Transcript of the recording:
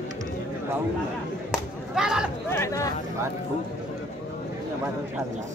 भात. भात खाल्ला.